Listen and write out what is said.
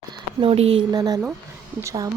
ನೋಡಿ, ಈಗ ನಾನು ಜಾಮೂನ್.